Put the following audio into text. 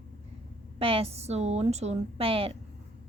8008